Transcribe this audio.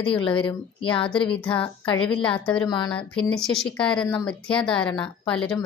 യുള്ളവരും യാതൊരുവിധ കഴിവില്ലാത്തവരുമാണ് ഭിന്നശേഷിക്കാരെന്ന മിഥ്യാധാരണ പലരും.